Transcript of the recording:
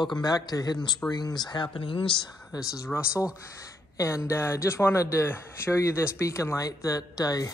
Welcome back to Hidden Springs Happenings. This is Russell, and I just wanted to show you this beacon light that I